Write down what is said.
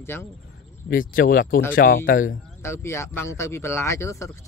អញ្ចឹង វាចូលអាកូនខ្យងទៅ ទៅពីអាបឹងទៅពីបន្លាយទៅសិត។